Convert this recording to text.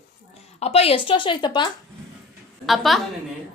ಅಪ್ಪ, ಎಷ್ಟು ವರ್ಷ ಆಯ್ತಪ್ಪ? ಅಪ್ಪ.